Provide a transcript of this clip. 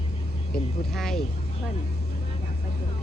เป็นผู้ไทย เพิ่นอยากไป